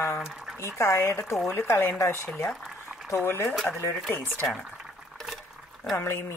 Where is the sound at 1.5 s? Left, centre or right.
Left.